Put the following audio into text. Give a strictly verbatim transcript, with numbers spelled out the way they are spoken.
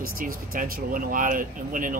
This team's potential to win a lot of and win in a